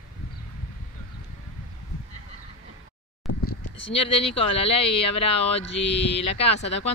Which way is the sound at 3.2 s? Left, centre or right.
Centre.